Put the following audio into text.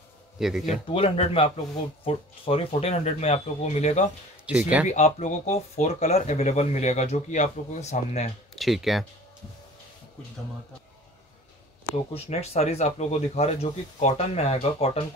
ये देखिए 1200 में आप लोगों को, सॉरी 1400 में आप लोगों को मिलेगा। इसमें भी आप लोगों को 4 कलर अवेलेबल मिलेगा जो कि आप लोगों के सामने है। ठीक है। कुछ धमाका। तो कुछ नेक्स्ट साड़ीज आप लोगों को दिखा रहे हैं जो कि कॉटन में आएगा। कॉटन।